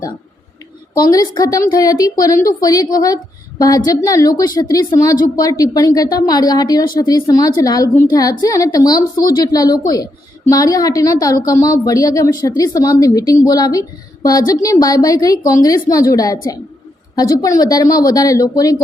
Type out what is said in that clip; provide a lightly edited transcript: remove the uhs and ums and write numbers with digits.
કોંગ્રેસ ખતમ થઈ હતી, પરંતુ ફરી એક વખત ભાજપના લોકો ક્ષત્રિય સમાજ ઉપર ટિપ્પણી કરતા માળિયાહાટીના ક્ષત્રિય સમાજ લાલઘુમ થયા છે અને તમામ 100 જેટલા લોકોએ માળિયાહાટીના તાલુકામાં વડિયા ગામે ક્ષત્રિય સમાજની મિટિંગ બોલાવી ભાજપને બાય બાય કહી કોંગ્રેસમાં જોડાયા છે. હજુ પણ વધારેમાં વધારે લોકોને.